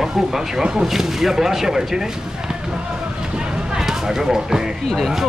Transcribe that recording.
久，毋通想较久，这鱼仔无遐俗的，真的。来个五块。既然。